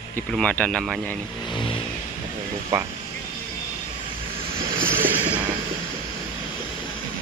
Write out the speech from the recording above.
Ini belum ada namanya ini, lupa. Nah.